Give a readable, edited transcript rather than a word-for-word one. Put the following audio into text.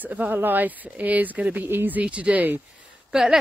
Of our life is going to be easy to do. But